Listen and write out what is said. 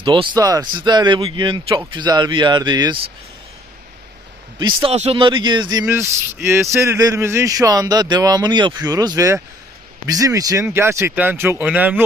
Dostlar, sizlerle bugün çok güzel bir yerdeyiz. İstasyonları gezdiğimiz serilerimizin şu anda devamını yapıyoruz ve bizim için gerçekten çok önemli.